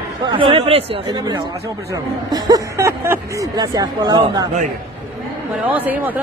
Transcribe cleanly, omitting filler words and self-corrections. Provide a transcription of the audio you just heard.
Haceme precio, haceme precio. Eliminamos, hacemos precio amigo. Gracias por la onda. No hay que. Bueno, vamos a seguir mostrando.